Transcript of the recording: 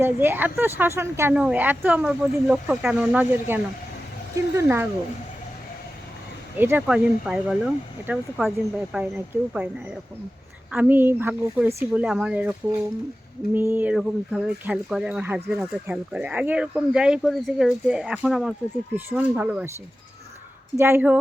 যে এত শাসন কেন, এত আমার প্রতি লক্ষ্য কেন, নজর কেন? কিন্তু না গো, এটা কজন পায় বলো? এটাও তো কজন পায় না, কেউ পায় না এরকম। আমি ভাগ্য করেছি বলে আমার এরকম মেয়ে এরকমভাবে খেয়াল করে, আমার হাজব্যান্ড অত খেয়াল করে। আগে এরকম যাই করেছে করেছে, এখন আমার প্রতি ভীষণ ভালোবাসে। যাই হোক।